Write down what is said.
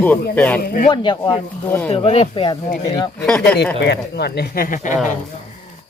รูดแปด วนอยากออกโดดเติบก็ได้ 86 นี่เนาะ จะเลขแปดงวดนี้ อ่า